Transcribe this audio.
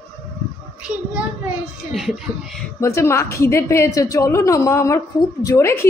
বলছে মা খিদে পেয়েছে, চলো না মা, আমার খুব জোরে।